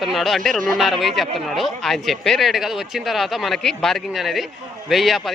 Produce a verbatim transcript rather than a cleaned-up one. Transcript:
చెప్తున్నాడు. అంటే రెండున్నర వెయ్యి చెప్తున్నాడు. ఆయన చెప్పే రేటు కాదు, వచ్చిన తర్వాత మనకి బార్గింగ్ అనేది వెయ్యి పది.